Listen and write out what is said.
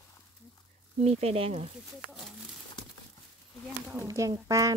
มีไฟแดงเหรอ แย่งป้า